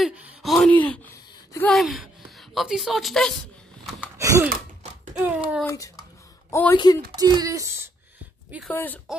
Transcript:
Oh, I need to climb up these arch stairs. Alright. Oh, I can do this because.